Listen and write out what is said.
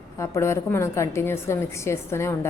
అప్పటి వరకు మనం కంటిన్యూస్గా మిక్స్ చేస్తూనే ఉండాలి.